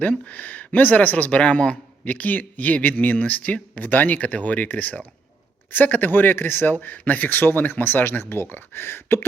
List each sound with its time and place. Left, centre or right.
0.0 s speech: left